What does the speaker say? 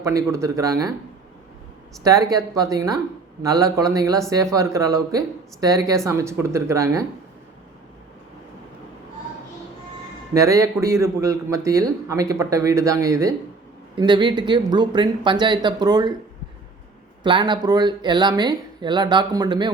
பண்ணி கொடுத்துருக்குறாங்க. ஸ்டேர்கேஸ் பார்த்தீங்கன்னா நல்லா குழந்தைங்களாம் சேஃபாக இருக்கிற அளவுக்கு ஸ்டேர்கேஸ் அமைச்சு கொடுத்துருக்குறாங்க. நிறைய குடியிருப்புகளுக்கு மத்தியில் அமைக்கப்பட்ட வீடு தாங்க இது. இந்த வீட்டுக்கு blue print, panchayat approval, plan approval எல்லாமே, எல்லா டாக்குமெண்ட்டுமே.